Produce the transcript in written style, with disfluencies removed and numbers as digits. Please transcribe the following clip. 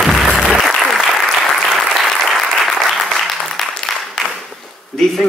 Dicen.